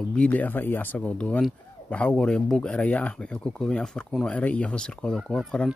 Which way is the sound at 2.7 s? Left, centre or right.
Left.